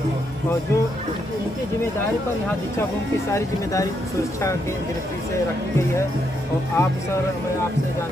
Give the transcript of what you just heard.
और जो उनकी जिम्मेदारी पर यहाँ दीक्षा भूमि की सारी जिम्मेदारी सुरक्षा की दृष्टि से रखी गई है। और आप सर, मैं आपसे।